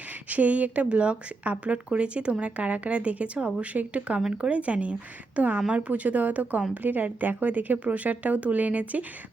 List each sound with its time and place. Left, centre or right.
0.3 s speech: right